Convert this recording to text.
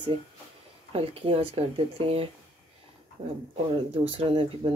हल्की आंच कर देते हैं और दूसरा ने भी।